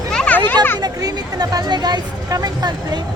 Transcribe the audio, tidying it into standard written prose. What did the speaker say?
White ಆಪಿನ cream ಇತ್ತಿನ ಪಲ್ಲೆ ಗಾಯ್ಸ್, ಕಮೆಂಟ್ ಮಲ್ಪಲೆ.